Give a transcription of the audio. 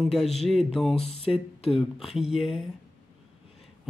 Engagez dans cette prière.